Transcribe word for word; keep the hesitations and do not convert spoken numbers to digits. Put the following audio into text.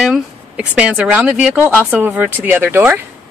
Expands around the vehicle, also over to the other door.